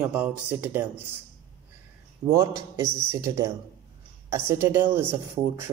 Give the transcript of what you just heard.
About citadels. What is a citadel? A citadel is a fortress.